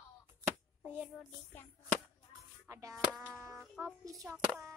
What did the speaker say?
Biru dicampur. Ada kopi coklat.